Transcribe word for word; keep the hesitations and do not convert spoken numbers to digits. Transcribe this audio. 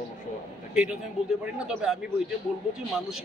এটা তো আমি বলতে পারি না, তবে আমি এটা বলবো যে মানুষ।